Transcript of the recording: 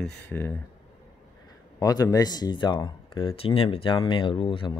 是，我要准备洗澡，可是今天比较没有录什么。